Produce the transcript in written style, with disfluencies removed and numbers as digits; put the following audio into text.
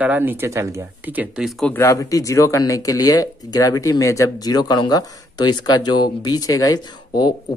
तरह नीचे चल गया, ठीक है। तो इसको ग्रेविटी जीरो करने के लिए, ग्रेविटी में जब जीरो करूंगा तो इसका जो बीच है गाइस वो।